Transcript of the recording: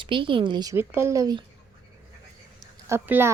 Speak English with Pallavi. Apply.